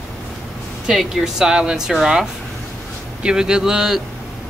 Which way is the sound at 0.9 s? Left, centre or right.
Centre.